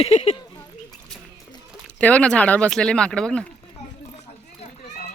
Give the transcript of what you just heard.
ते बघ ना, झाडावर बसलेले माकडं बघ ना.